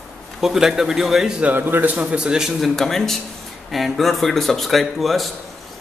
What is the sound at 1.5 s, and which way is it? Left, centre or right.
Speech, right.